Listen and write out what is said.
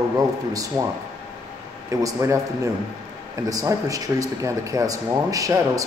Road through the swamp. It was late afternoon, and the cypress trees began to cast long shadows.